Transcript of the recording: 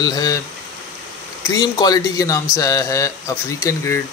है, cream quality के नाम से आया है, अफ्रीकन ग्रेड।